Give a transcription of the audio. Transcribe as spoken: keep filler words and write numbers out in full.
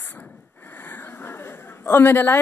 Und wenn der